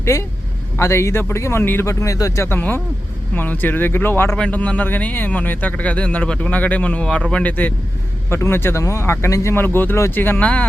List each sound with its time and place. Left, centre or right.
0.0 s speech: left
1.9 s speech: left
2.6 s speech: centre
4.4 s speech: centre
8.3 s speech: left